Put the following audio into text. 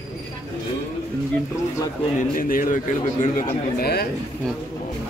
ನಿಮ್ಗೆ interview block ನಿನ್ನೆಯಿಂದ ಹೇಳ್ಬೇಕು ಹೇಳ್ಬೇಕು ಹೇಳ್ಬೇಕು ಅನ್ಕೊಂಡೆ.